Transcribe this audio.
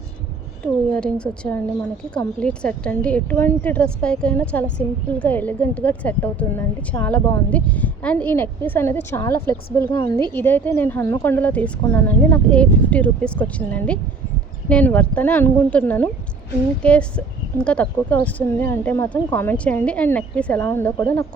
2 ear rings వచ్చాయండి మనకి. Complete set అండి. ఎటువంటి డ్రెస్ పైకైనా చాలా సింపుల్గా ఎలిగెంట్గా సెట్ అవుతుందండి. చాలా బాగుంది. అండ్ ఈ నెక్ పీస్ అనేది చాలా ఫ్లెక్సిబుల్గా ఉంది. ఇదైతే నేను హన్మకొండలో తీసుకున్నానండి. నాకు 850 రూపీస్కి వచ్చిందండి. నేను వర్త్ అనే అనుకుంటున్నాను. ఇన్ కేస్ ఇంకా తక్కువగా వస్తుంది అంటే మాత్రం కామెంట్ చేయండి. And neck piece ఎలా ఉందో కూడా నాకు.